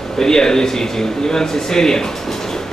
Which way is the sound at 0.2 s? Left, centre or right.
Left.